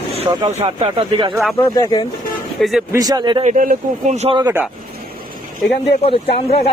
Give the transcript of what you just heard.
সকাল 7টা 8টার দিকে আসে। আপনারা দেখেন এই যে বিশাল, এটা এটা হলো কোন সড়ক এটা? এখান দিয়ে কত চান্দ্রা।